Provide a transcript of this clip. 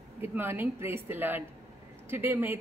Good morning, praise the Lord. Today, May